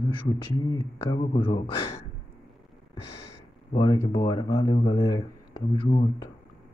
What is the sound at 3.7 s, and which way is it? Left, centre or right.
Speech, centre.